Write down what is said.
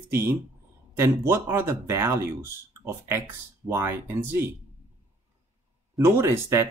Then what are the values of x, y, and z? Notice that